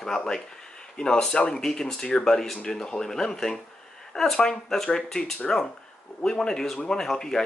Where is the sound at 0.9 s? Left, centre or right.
Centre.